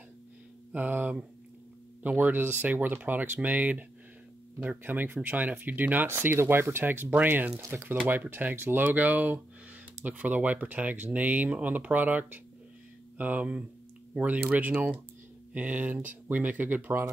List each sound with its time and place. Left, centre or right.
0.7 s speech: right
2.1 s speech: right
7.5 s speech: right
8.1 s speech: right